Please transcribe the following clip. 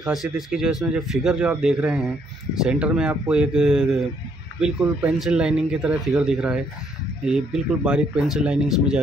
खासियत इसकी जो इसमें जो फिगर जो आप देख रहे हैं, सेंटर में आपको एक बिल्कुल पेंसिल लाइनिंग की तरह फिगर दिख रहा है। ये बिल्कुल बारीक पेंसिल लाइनिंग इसमें।